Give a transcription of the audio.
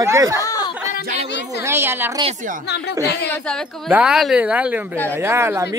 Ya le burbujé a la recia. No, hombre, usted digo, ¿sabes cómo? Dale, dale, hombre. Allá la